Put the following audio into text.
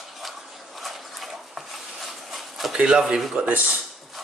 Okay, lovely, we've got this.